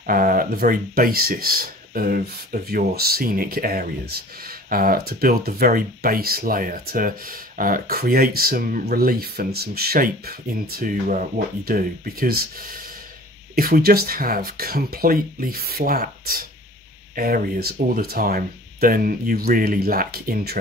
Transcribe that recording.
the very basis of your scenic areas, to build the very base layer, to create some relief and some shape into what you do. Because if we just have completely flat areas all the time, then you really lack interest.